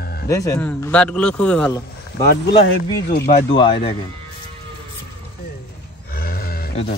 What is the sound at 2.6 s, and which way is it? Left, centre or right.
A man's voice, left.